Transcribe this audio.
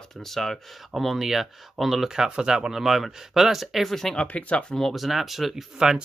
So I'm on the lookout for that one at the moment. But that's everything I picked up from what was an absolutely fantastic.